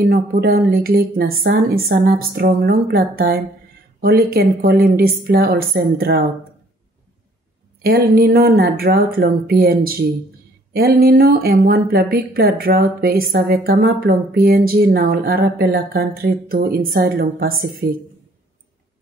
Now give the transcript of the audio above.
I no pundaun liklik na san i sanap strong longpela taim, ol i ken kolim dispela olsem drought. El Nino na drought long PNG. El Nino em wanpela bikpela drought we i save kamap long PNG na ol arapela kantri tu insait long Pasifik.